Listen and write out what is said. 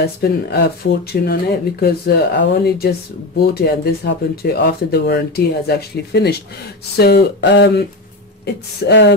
Spent a fortune on it because I only just bought it, and this happened to after the warranty has actually finished. So it's